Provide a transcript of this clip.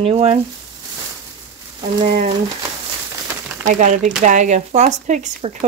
New one. And then I got a big bag of floss picks for